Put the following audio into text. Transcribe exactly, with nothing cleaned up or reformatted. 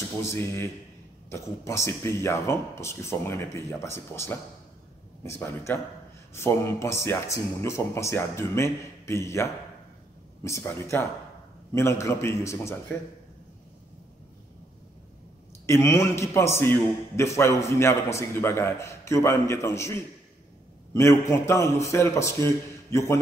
Sipoze tankou panse peyi avan, paske fò m renmen peyi a pase pòs la, men se pa le ka. Fò m panse a timoun yo, fò m panse a demen peyi a, men se pa le ka. Men nan gran peyi yo, se konsa l fèt. E moun ki panse yo, defwa yo vini avèk yon seri de bagay ke yo pa menm gentan jwi, men yo kontan, yo fè l paske yo konnen.